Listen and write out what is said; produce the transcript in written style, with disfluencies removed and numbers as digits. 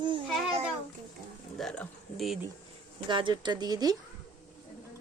হ্যাঁ, দাও। দাঁড়াও, দিয়ে দিই, গাজরটা দিয়ে দিই।